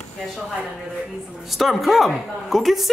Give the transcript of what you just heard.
Yeah, she'll hide under there easily. Storm, come. Go get